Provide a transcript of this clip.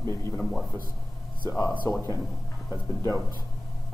maybe even amorphous silicon that's been doped.